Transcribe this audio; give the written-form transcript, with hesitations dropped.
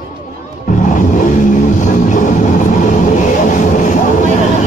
(no speech)